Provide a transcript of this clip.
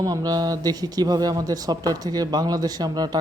আমরা দেখি কিভাবে আমাদের সফটওয়্যার থেকে বাংলাদেশে আমরা টাকা।